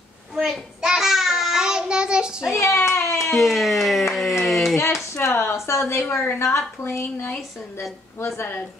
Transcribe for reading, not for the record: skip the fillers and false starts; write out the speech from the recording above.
That's the end of the show. Yay! Yay! Good show. So they were not playing nice, and was that a